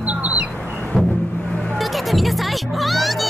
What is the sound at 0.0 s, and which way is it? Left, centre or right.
Bird, right.